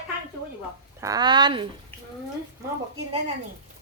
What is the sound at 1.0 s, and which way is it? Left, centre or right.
Speech, centre.